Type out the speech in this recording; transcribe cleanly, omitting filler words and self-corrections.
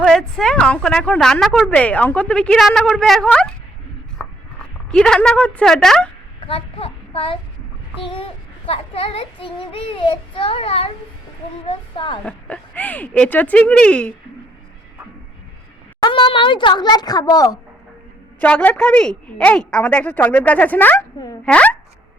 হয়েছে। অঙ্কন এখন রান্না করবে। অঙ্কন, তুমি কি রান্না করবে এখন? কি রান্না করছো এটা? কাঁঠালের চিংড়ি, এঁচোড় আর কুমড়োর শাক। এঁচোড় চিংড়ি। মামা, আমি চকলেট খাবো। চকলেট খাবি? এই, আমাদের একটা চকলেট গাছ আছে না? হ্যাঁ।